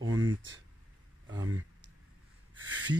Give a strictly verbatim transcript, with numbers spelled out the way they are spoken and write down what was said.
Und ähm,